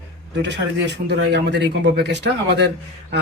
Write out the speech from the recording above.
দুইটা শাড়ি দিয়ে সুন্দর আমাদের এই কম্বো প্যাকেজটা আমাদের।